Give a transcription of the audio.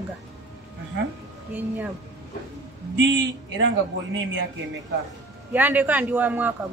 Yennyabo. Ddi era nga gw'olina emyaka emeka? Yandeka ndi wa mwaka.